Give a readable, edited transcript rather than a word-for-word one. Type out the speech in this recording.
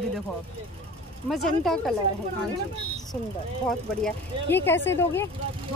देखो आप, magenta colour है, सुंदर, बहुत बढ़िया। ये कैसे दोगे?